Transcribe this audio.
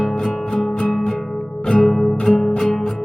(no speech)